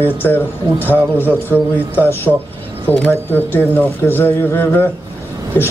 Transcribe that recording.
Úthálózat felújítása fog megtörténni a közeljövőbe, és